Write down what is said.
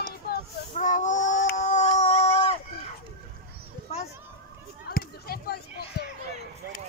Браво! Пас.